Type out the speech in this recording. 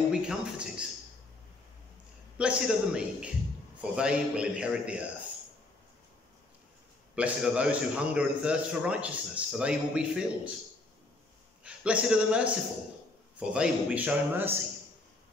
Will be comforted. Blessed are the meek, for they will inherit the earth. Blessed are those who hunger and thirst for righteousness, for they will be filled. Blessed are the merciful, for they will be shown mercy.